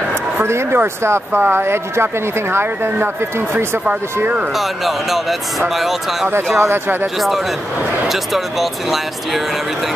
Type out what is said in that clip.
For the indoor stuff, had you jumped anything higher than 15.3 so far this year? Or? No, that's my all-time Oh, that's right. That's your all-time. Just started vaulting last year and everything.